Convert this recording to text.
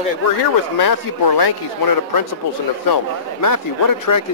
Okay, we're here with Matthew Borlanki, he's one of the principals in the film. Matthew, what attracted